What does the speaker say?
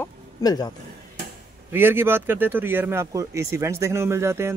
मिल जाता है। रियर की बात करते हैं तो रियर में आपको एसी वेंट्स देखने को मिल जाते हैं।